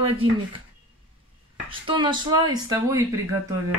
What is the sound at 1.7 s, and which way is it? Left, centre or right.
Speech, centre.